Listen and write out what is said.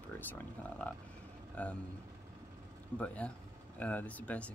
Or anything like that. But yeah, this is basically.